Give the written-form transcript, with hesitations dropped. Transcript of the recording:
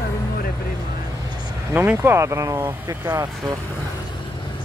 Rumore prima. Non mi inquadrano, che cazzo.